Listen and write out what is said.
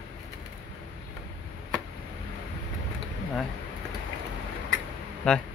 Đấy. Đây.